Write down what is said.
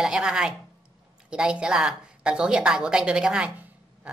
Là FA2. Thì đây sẽ là tần số hiện tại của kênh PW2.